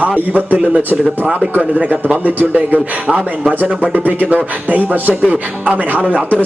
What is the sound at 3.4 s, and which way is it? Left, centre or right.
Speech, right.